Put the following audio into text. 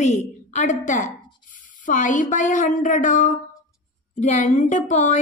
അടുത്ത 5 by 100 2.